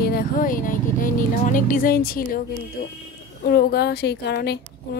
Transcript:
দেখো এই নাইটিটাই নিলাম। অনেক ডিজাইন ছিল কিন্তু রোগা, সেই কারণে কোনো।